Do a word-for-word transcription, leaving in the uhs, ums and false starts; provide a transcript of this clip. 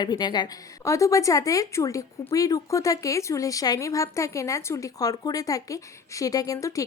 Vinegar. অথবা যাদের চুলটি খুবই রুক্ষ থাকে, চুলের শাইনি ভাব থাকে না, চুলটি খড়খড়ে থাকে, সেটা কিন্তু ঠিক।